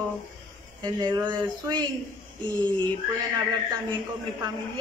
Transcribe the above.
El negro del swing, y pueden hablar también con mi familia.